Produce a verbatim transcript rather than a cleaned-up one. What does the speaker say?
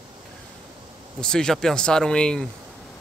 Vocês já pensaram em